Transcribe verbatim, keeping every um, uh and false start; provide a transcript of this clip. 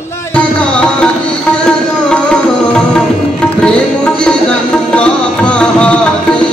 प्रेम की गंगा।